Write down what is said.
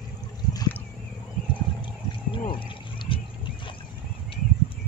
โอ้